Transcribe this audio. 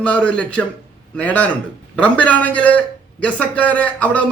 ഒരു ലക്ഷ്യം നേടാനുണ്ട്. ട്രംപിനാണെങ്കിൽ ഗസക്കാരെ അവിടെ.